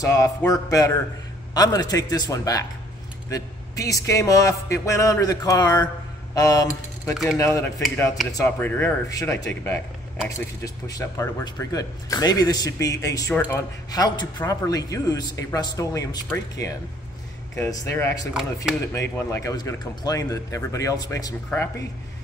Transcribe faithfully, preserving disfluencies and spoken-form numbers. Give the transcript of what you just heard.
Off, work better. I'm gonna take this one back. The piece came off, it went under the car, um, but then now that I've figured out that it's operator error, should I take it back? Actually, if you just push that part, it works pretty good. Maybe this should be a short on how to properly use a Rust-Oleum spray can, because they're actually one of the few that made one. Like, I was gonna complain that everybody else makes them crappy.